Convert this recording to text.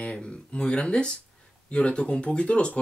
muy grandes. Yo retoco un poquito los